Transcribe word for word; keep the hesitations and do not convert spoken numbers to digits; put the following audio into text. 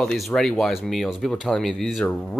These ReadyWise meals, people are telling me these are